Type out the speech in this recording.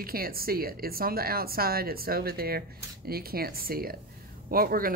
You can't see it. It's on the outside, it's over there, and you can't see it. What we're going